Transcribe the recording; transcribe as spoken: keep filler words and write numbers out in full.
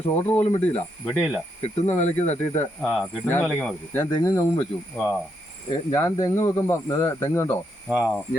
Shorter പോലും വെട്ടിയില്ല. വെട്ടിയില്ല. കിട്ടുന്ന വിലയ്ക്ക് തട്ടിയിട്ട്. ആ, കിട്ടുന്ന വിലയ്ക്ക് മറിച്ചു. ഞാൻ തെങ്ങും കമും വെച്ചു. ആ. ഏ, ഞാൻ തെങ്ങ് വെക്കുമ്പം ദേ തെങ്ങ് കണ്ടോ? ആ.